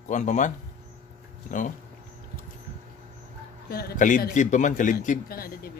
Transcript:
Kuan pa man. No? Kalibkib pa man, kalibkib. Kana di.